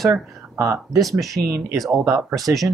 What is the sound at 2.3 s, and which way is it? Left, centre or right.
Speech, centre.